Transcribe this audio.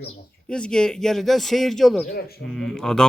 Biz geride seyirci olurduk. Adam.